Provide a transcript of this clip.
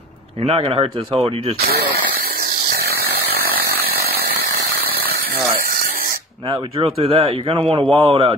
You're not going to hurt this hole. You just drill. All right. Now that we drill through that, you're going to want to wallow it out